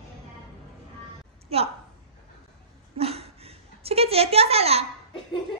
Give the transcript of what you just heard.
哟，这个直接掉下来。